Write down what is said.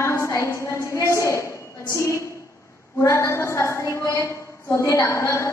સ્થાયી જીવન જીવે છે. પછી પુરાતત્વ શાસ્ત્રીઓએ શોધેલા.